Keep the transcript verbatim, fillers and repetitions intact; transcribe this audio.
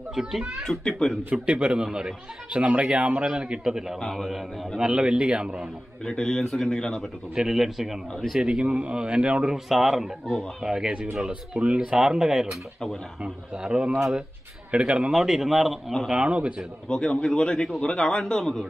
ചുട്ടി ചുട്ടിപ്പരുന്ത്. ചുട്ടിപ്പരുന്തെന്ന് പറയും. പക്ഷെ നമ്മുടെ ക്യാമറയിൽ എനിക്ക് കിട്ടത്തില്ല. അത് നല്ല വലിയ ക്യാമറ ആണ്. വലിയ ടെലിലെൻസ് ഒക്കെ ഉണ്ടെങ്കിലാണ് പറ്റത്തുള്ളൂ. ടെലിലെൻസ് ഒക്കെ അത് ശരിക്കും എന്റെ അവിടെ ഒരു സാറുണ്ട്, കെ സി ബിയിലുള്ള പുള്ളി, സാറിന്റെ കയ്യിലുണ്ട്. അതുപോലെ സാറ് വന്നാൽ അത് എടുക്കാറ്. നന്നായിട്ട് ഇരുന്നായിരുന്നു, നമ്മൾ കാണുകയൊക്കെ ചെയ്തു. അപ്പോൾ ഓക്കെ, നമുക്ക് ഇതുപോലെ ഇനി കുറെ കാണാനുണ്ട് നമുക്ക്.